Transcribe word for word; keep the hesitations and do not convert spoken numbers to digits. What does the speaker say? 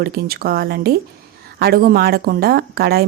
ఉడికించుకోవాలండి. అడుగు మాడకుండా కడాయి.